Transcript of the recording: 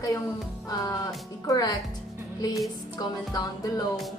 Kayong i-correct, please comment down below.